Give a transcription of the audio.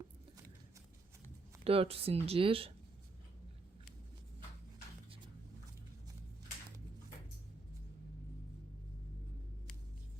4 zincir.